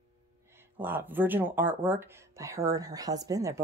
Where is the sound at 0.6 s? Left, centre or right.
Centre.